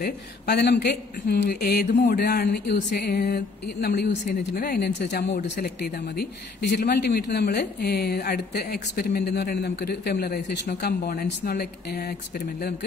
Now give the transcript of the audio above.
അപ്പോൾ അതിൽ നമുക്ക് ഏത് മോഡാണ് നമ്മൾ യൂസ് ചെയ്യുന്നത് വെച്ചിട്ടുണ്ടെങ്കിൽ അതിനനുസരിച്ച് ആ മോഡ് സെലക്ട് ചെയ്താൽ മതി. ഡിജിറ്റൽ മൾട്ടിമീറ്റർ നമ്മൾ അടുത്ത എക്സ്പെരിമെന്റ് എന്ന് പറയുന്നത് നമുക്കൊരു familiarisation of components എന്നുള്ള എക്സ്പെരിമെന്റിൽ നമുക്ക്.